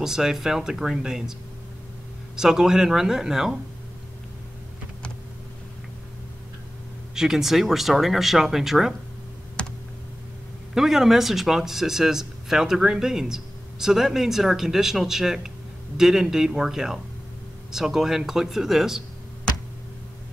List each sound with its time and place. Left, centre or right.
0.0 s speech: centre
2.3 s speech: centre
7.2 s speech: centre
9.6 s computer keyboard: centre
10.7 s speech: centre